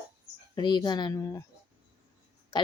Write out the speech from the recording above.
ನೋಡಿ, ಈಗ ನಾನು.